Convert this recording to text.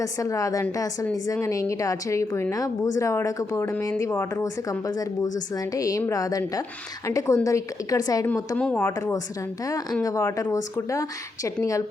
అస్సలు రాదంట. అసలు నిజంగా నేను గిట్ట ఆశ్చర్యపోయినా, బూజు రావడకపోవడం ఏంది, వాటర్ పోస్తే కంపల్సరీ బూజు వస్తుంది అంటే ఏం రాదంట. అంటే కొందరు ఇక్కడ సైడ్ మొత్తము వాటర్ పోస్తారంట. ఇంకా వాటర్ పోసుకుంటా చట్నీ.